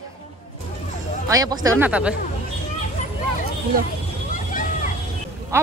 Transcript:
यहाँ बस्दै गर्नु न तपाईँ। ल।